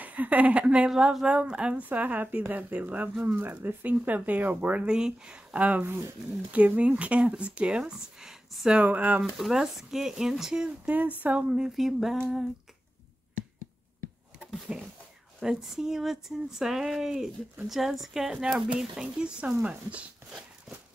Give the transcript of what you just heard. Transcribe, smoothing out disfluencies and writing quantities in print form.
And they love them. I'm so happy that they love them, that they think that they are worthy of giving as gifts. So let's get into this. I'll move you back. Okay, let's see what's inside. Jessica and RB, thank you so much.